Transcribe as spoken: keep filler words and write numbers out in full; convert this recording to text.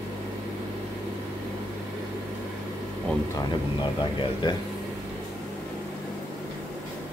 on tane bunlardan geldi.